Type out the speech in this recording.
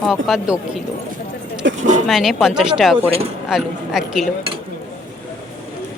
অকা 2 kilo, মানে 50 টাকা করে আলু 1 কিলো।